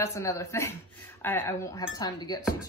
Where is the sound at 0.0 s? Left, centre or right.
Centre.